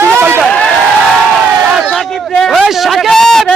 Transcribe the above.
ওই সাকিব।